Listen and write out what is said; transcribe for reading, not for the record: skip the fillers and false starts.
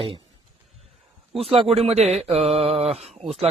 आहे. ऊस लागवडीमध्ये ऊस.